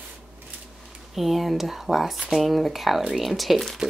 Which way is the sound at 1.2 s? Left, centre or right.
Centre.